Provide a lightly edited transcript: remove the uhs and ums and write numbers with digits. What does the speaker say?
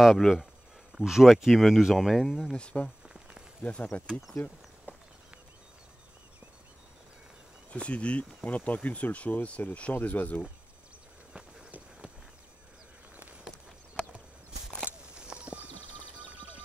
Où Joachim nous emmène, n'est-ce pas? Bien sympathique. Ceci dit, on n'entend qu'une seule chose, c'est le chant des oiseaux.